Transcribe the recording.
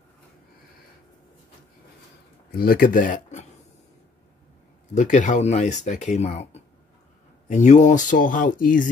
And look at that. Look at how nice that came out. And you all saw how easy